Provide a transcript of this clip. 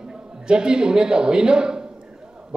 जटिल हुने त होइन।